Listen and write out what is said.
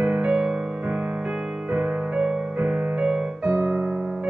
(no speech)